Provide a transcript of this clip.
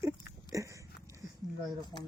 বিসমিল্লাহির রহমানির।